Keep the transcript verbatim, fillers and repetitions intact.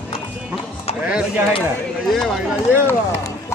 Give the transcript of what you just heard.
Doña Jaira. Ahí la lleva, ahí la lleva.